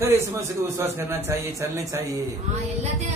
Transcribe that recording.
यीशु मसीह को विश्वास करना चाहिए, चलने चाहिए। எல்லாத்தையும்.